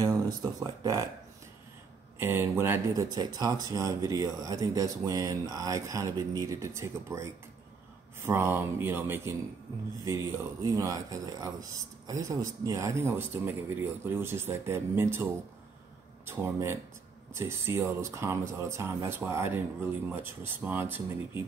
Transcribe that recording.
And stuff like that. And when I did the Tektoxion video, I think that's when I kind of been needed to take a break from, you know, making videos. Even though I think I was still making videos, but it was just like that mental torment to see all those comments all the time. That's why I didn't really much respond to many people.